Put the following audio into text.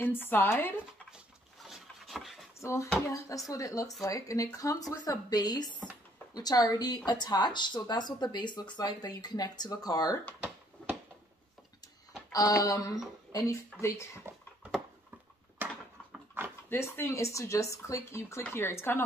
Inside. So yeah, that's what it looks like. And it comes with a base, which I already attached. So that's what the base looks like that you connect to the car. And if like this thing is to just click, you click here. It's kind of